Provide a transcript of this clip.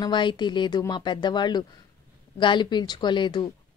ఆనవాయితీ లేదు, మా పెద్దవాళ్ళు గాలి పీల్చుకోలేదు.